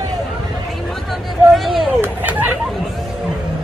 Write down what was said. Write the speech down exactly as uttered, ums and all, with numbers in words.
Hay un montón de estrellas.